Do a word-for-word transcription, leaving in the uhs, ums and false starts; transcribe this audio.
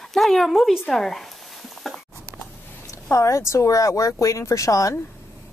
Now you're a movie star. All right, so we're at work waiting for Sean.